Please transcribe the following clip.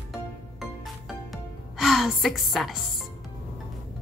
Success.